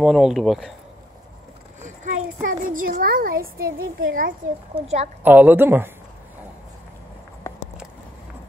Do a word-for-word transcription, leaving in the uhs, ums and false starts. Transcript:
Oldu bak. Hayır, sadece Lala istedi birazcık kucak. Ağladı mı?